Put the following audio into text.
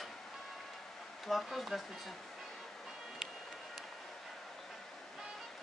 Лапко, здравствуйте.